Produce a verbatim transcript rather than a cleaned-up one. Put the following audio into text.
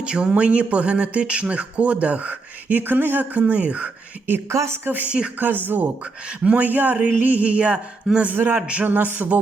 В мені по генетичних кодах і книга книг, і казка всіх казок, моя релігія — незраджена свобода.